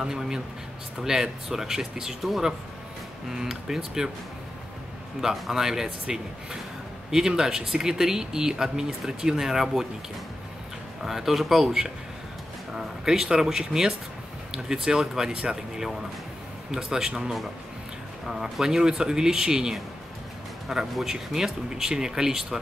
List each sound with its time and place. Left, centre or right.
0.0 s speech: centre
3.3 s speech: centre
5.2 s speech: centre
11.1 s speech: centre
11.6 s speech: centre